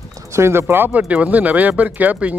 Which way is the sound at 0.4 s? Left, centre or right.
Right.